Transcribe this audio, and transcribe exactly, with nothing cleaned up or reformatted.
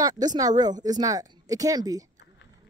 This not real. It's not. It can't be.